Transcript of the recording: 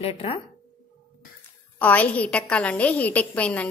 Litre oil heat ఎక్కాలండి. Heat ఎక్కిపోయిందండి.